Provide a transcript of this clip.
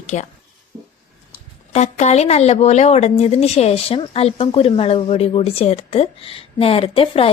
തക്കാളി നല്ലപോലെ ഉടഞ്ഞതിന് ശേഷം അല്പം കുരുമുളക് പൊടി കൂടി ചേർത്ത് നേരത്തെ ഫ്രൈ